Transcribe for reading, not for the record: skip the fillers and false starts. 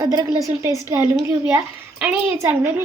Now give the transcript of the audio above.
अद्रक लसूण पेस्ट घालून घेऊया आणि हे चांगलं.